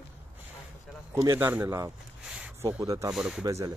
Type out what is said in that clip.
Cum e Darnel la focul de tabără cu bezele?